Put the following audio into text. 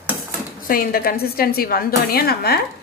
so இந்த consistency வந்தோடனே நம்ம